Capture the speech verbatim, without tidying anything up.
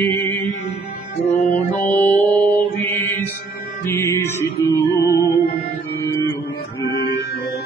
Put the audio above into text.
Pro nobis dicitur.